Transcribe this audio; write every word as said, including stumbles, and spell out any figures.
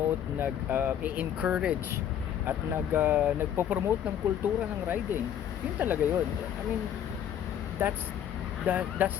Nag uh, i-encourage at nag uh, nagpo-promote ng kultura ng riding. Yun talaga yun. I mean, that's that that's.